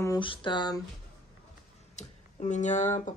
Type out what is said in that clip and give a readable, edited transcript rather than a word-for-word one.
Потому что у меня по